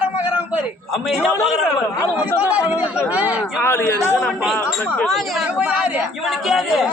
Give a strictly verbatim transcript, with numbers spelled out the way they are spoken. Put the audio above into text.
பாரு. அமைதியா பாக்குறாங்க பாரு. ஆளு எங்க நான் பாக்கல. இவன் யாரு? இவனுக்கு ஏது?